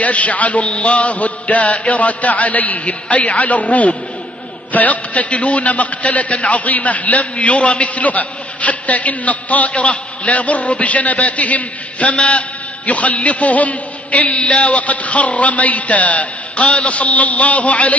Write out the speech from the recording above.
يجعل الله الدائرة عليهم، أي على الروم، فيقتتلون مقتلة عظيمة لم ير مثلها، حتى إن الطائرة لا يمر بجنباتهم فما يخلفهم إلا وقد خر ميتا. قال صلى الله عليه.